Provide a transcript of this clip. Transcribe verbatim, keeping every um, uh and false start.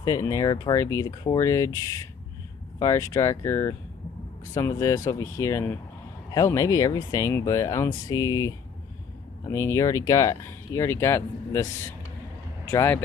Fit in there would probably be the cordage, fire striker, some of this over here, and hell, maybe everything, but I don't see, I mean, you already got, you already got this dry